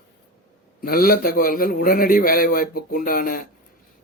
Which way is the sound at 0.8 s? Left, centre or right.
Left.